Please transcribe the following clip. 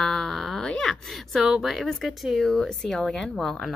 Yeah, so, but it was good to see y'all again. Well, I'm not.